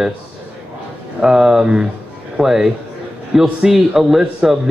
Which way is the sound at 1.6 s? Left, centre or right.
Right.